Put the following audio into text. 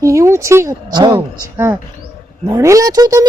એવું છે? અચ્છા. હઉ. અચ્છા, ભણેલા છો તમે?